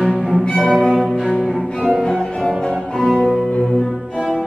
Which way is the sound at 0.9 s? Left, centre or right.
Centre.